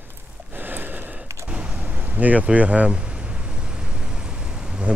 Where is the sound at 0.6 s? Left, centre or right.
Right.